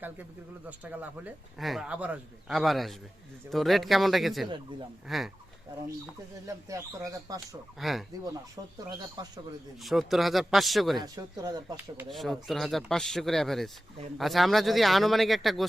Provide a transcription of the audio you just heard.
কালকে বিক্রি করলে 10 টাকা লাভ হলে ওরা আবার আসবে। আবার আসবে। তো রেট কেমন রেখেছেন? রেট দিলাম। কারণ দিতে চাইলাম 73,500, দিব না, 70,500 করে দিয়ে দিলাম। 70,500 করে। হ্যাঁ, 70,500 করে। 70,500 করে অ্যাভারেজ। দেখেন। আচ্ছা, আমরা যদি আনুমানিক একটা।